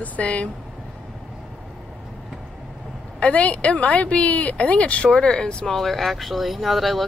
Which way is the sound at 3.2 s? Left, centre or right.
Left.